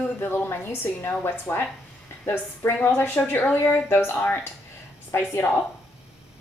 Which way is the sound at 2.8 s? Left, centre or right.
Left.